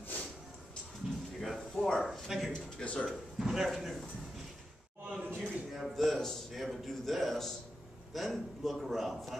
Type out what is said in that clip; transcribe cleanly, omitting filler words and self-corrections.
You got the floor. Thank you. Yes, sir. Good afternoon. You have this, you have it do this, then look around, find